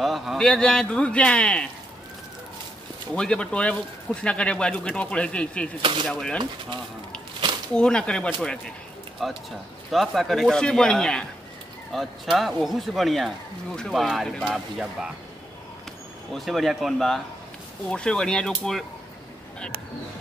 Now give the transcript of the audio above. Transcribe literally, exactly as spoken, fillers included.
हाँ हाँ। देर जाए दुरुस्त जाए। वही के बटोरे कुछ ना करे बाजू गेटवा कुल है ऐसे ऐसे सब गिरावलन। हाँ हाँ। वो ना करे बटोरा के। अच्छा, तब का करे? ओसे बढ़िया। अच्छा, ओहू से बढ़िया। ओसे बढ़िया। बा रे बा भैया बा, ओसे बढ़िया कौन बा? ओसे बढ़िया जो कुल।